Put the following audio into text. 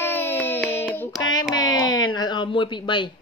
ពូកែមែន1 2 3។